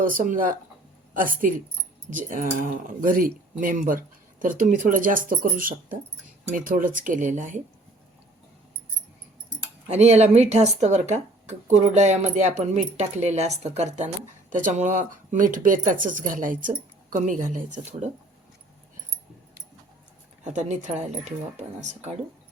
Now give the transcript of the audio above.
समजा असतील घरी मेंबर, तर तुम्ही थोडं जास्त करू शकता. मी थोडंच केलेलं आहे. आणि याला मीठ असतं बरं का, कुरडयामध्ये आपण मीठ टाकलेलं असतं करताना, त्याच्यामुळं मीठ बेताचंच घालायचं, कमी घालायचं थोडं. आता निथळायला ठेवू आपण असं काढू.